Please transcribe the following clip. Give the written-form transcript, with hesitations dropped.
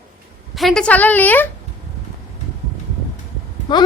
ফ্যানটা চালালি?